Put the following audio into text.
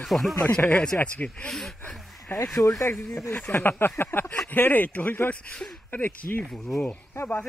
অনেক খরচা হয়ে গেছে আজকে। হ্যাঁ, টোল ট্যাক্স দিয়ে তো এসেছি। হ্যাঁ রে, টোল ট্যাক্স, আরে কি বলবো। হ্যাঁ, বাসে।